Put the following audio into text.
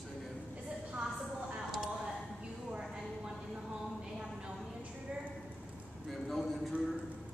Say again? Is it possible at all that you or anyone in the home may have known the intruder? May have known the intruder?